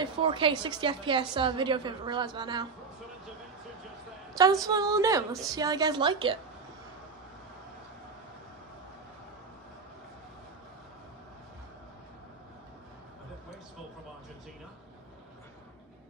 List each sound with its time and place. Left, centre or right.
0.0 s a woman's voice: centre
4.4 s a woman's voice: centre